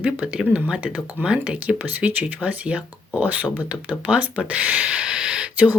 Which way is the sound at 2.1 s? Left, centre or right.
Right.